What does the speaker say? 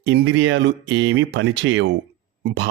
ఇంద్రియాలు ఏమీ పనిచేయవు.